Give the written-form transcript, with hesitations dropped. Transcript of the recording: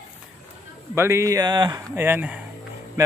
Bali, ayan.